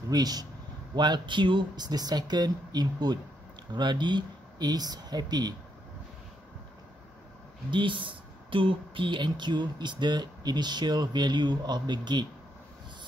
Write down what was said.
Rich, while Q is the second input. Radi is happy. These two P and Q is the initial value of the gate.